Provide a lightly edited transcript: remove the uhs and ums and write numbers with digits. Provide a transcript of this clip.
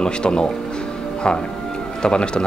の人の、はい、片場の人。